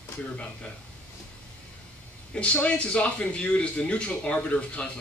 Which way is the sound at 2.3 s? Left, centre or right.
Left.